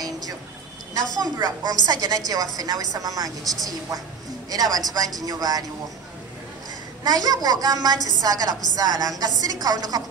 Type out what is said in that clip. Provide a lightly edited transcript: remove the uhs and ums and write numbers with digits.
Enjo nafumbirwa omusajja najja ewaffe nawesa mamange ekitiibwa, era abantu bangi nnyo baaliwo. Naye bw'ogamba nti saagala kuzaala nga siri kawondo.